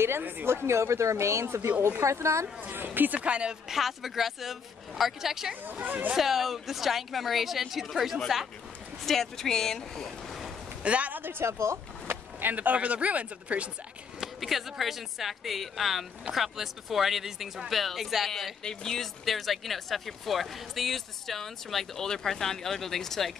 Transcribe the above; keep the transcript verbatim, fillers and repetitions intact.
Looking over the remains of the old Parthenon, piece of kind of passive-aggressive architecture. So this giant commemoration to the Persian sack stands between that other temple and the over the ruins of the Persian sack. Because the Persians sacked the um, Acropolis before any of these things were built. Exactly. And they've used, there was like, you know, stuff here before. So they used the stones from like the older Parthenon, the other buildings to like